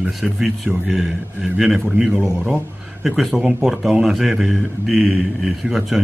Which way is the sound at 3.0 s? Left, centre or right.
Centre.